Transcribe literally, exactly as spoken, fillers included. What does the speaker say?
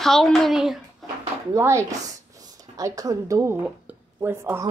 How many likes I can do with a hundred.